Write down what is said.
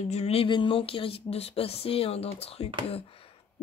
l'événement qui risque de se passer, hein, d'un truc.